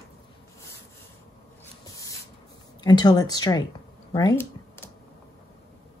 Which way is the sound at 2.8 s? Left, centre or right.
Centre.